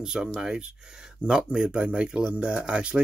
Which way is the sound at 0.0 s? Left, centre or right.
Centre.